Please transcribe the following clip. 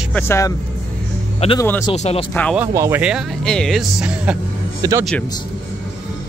But another one that's also lost power while we're here is the Dodgems.